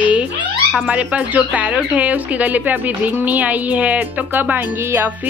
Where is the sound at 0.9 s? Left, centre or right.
Right.